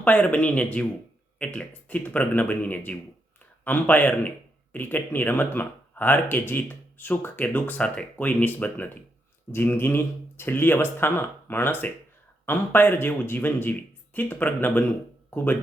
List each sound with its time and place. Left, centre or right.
0.0 s speech: centre